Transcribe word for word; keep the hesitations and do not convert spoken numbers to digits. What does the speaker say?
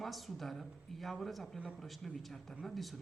समाजसुधारक यावरच आपल्याला प्रश्न विचारताना दिसून.